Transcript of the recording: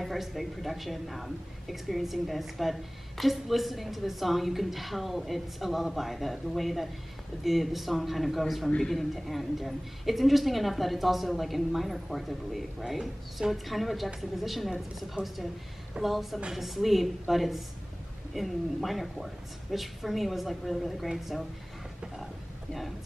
First big production, experiencing this, but just listening to the song, you can tell it's a lullaby, the way that the song kind of goes from beginning to end. And it's interesting enough that it's also like in minor chords, I believe, right? So it's kind of a juxtaposition that's supposed to lull someone to sleep, but it's in minor chords, which for me was like really, really great. So yeah.